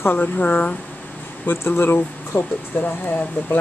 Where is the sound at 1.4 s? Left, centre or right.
Left.